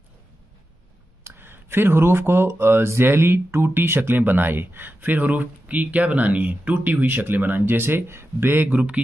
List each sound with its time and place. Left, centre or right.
1.2 s speech: right
8.7 s speech: right